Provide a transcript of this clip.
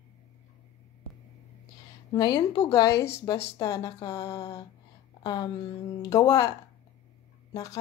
Ngayon po guys, basta gawa na.